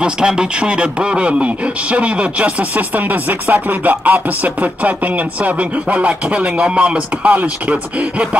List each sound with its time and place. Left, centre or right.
0.0 s a man's voice: centre
3.1 s chopping: right